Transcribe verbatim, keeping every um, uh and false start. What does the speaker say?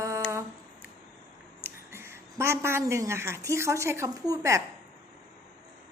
บ้านบ้านหนึ่งอะค่ะ ที่เขาใช้คำพูดแบบ